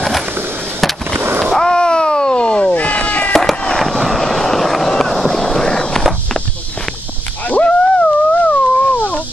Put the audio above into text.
Oh! Woo!